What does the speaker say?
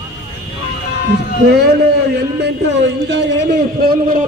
Phone, helmet, ఇంకా ఏమి phone కూడా.